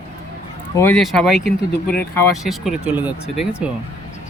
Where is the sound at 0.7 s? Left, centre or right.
Centre.